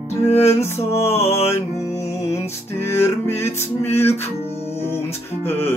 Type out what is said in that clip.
Denn sein Mund, der mit Milch und